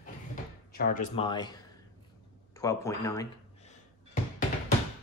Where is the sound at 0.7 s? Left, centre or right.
Left.